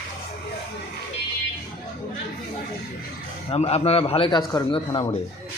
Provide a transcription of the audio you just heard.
আপনারা ভালোই কাজ করেন গো থানা মোড়ে।